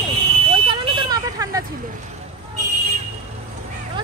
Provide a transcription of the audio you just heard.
ওই কারণে তোর মাথা ঠান্ডা ছিল। আমার।